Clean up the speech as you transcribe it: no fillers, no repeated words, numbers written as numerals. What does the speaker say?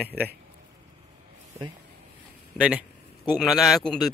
Đây. Đây này, cụm nó ra cụm từ.